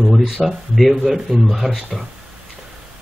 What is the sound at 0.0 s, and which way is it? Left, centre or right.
Speech, centre.